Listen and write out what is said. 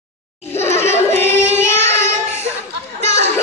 감으면.